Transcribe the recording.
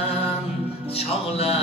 Chog'lar.